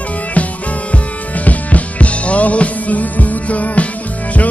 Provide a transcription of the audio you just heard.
A hosszú úton.